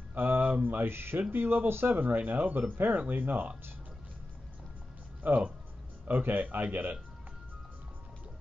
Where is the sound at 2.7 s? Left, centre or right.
Right.